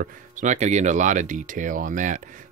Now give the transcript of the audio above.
So I'm not going to get into a lot of detail on that.